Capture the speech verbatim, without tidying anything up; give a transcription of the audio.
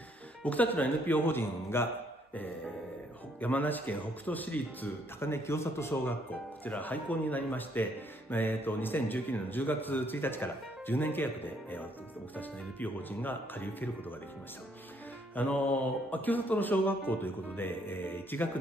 僕たちのエヌピーオー法人が、えー、山梨県北杜市立高根清里小学校、こちら廃校になりまして、えーと、にせんじゅうきゅうねんのじゅうがつついたちからじゅうねん契約で、えー、僕たちのエヌピーオー法人が借り受けることができました。あのー、清里の小学校ということで、えー、いち学